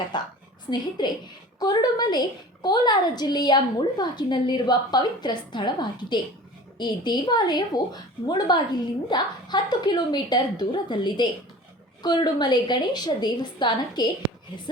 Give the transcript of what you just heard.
ಸ್ನೇಹಿತರೆ, ಕುರುಡುಮಲೆ ಕೋಲಾರ ಜಿಲ್ಲೆಯ ಮುಳುಬಾಗಿಲಿನಲ್ಲಿರುವ ಪವಿತ್ರ ಸ್ಥಳವಾಗಿದೆ. ಈ ದೇವಾಲಯವು ಮುಳುಬಾಗಿಲಿನಿಂದ 10 ಕಿಲೋಮೀಟರ್ ದೂರದಲ್ಲಿದೆ. ಕುರುಡುಮಲೆ ಗಣೇಶ ದೇವಸ್ಥಾನಕ್ಕೆ.